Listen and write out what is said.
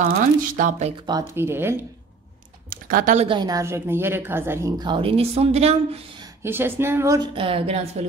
Կան, շտապեք պատվիրել։ Կատալոգային արժեքն է 3590 դրամ։ Հիշեցնեմ, որ գրանցվելու